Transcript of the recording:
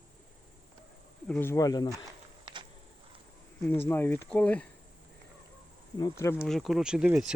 Розвалена. Не знаю відколи. Ну, треба вже, коротше, дивитися.